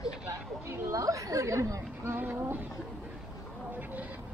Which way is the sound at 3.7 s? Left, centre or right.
Right.